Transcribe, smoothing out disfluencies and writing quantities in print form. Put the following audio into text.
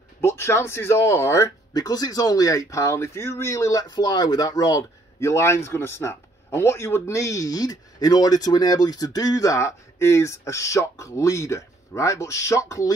But chances are, because it's only 8 pound, if you really let fly with that rod, your line's going to snap. And what you would need in order to enable you to do that is a shock leader, right? But shock